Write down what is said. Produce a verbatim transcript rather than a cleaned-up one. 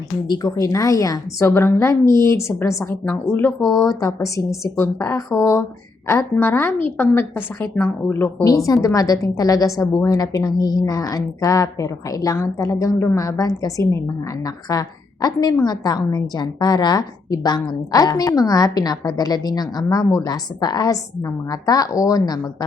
Hindi ko kinaya. Sobrang lamig, sobrang sakit ng ulo ko, tapos sinisipon pa ako. At marami pang nagpasakit ng ulo ko. Minsan dumadating talaga sa buhay na pinanghihinaan ka, pero kailangan talagang lumaban kasi may mga anak ka. At may mga taong nandyan para ibangon ka. At may mga pinapadala din ng ama mula sa taas ng mga tao na magpa